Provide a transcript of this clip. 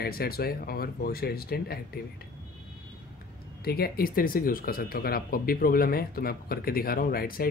Right side swipe और voice assistant activate. ठीक है, इस तरीके से यूज़ कर सकते हो। अगर आपको अब भी प्रॉब्लम है तो मैं आपको करके दिखा रहा हूँ। Right side.